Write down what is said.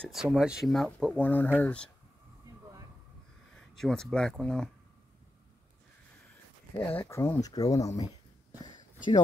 It so much she might put one on hers. She wants a black one though. Yeah, that chrome's growing on me. But you know.